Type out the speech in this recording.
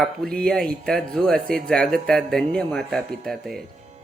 Apulia हिता जो असे जागता, धन्य माता पिता तयाचे.